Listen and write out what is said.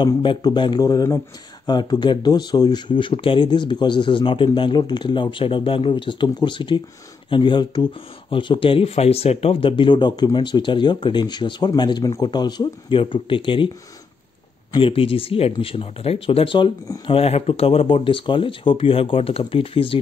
Come back to Bangalore, to get those. So you should carry this, because this is not in Bangalore, little outside of Bangalore, which is Tumkur city. And you have to also carry 5 set of the below documents, which are your credentials for management quota. Also, you have to carry your PGC admission order, right? So that's all I have to cover about this college. Hope you have got the complete fees.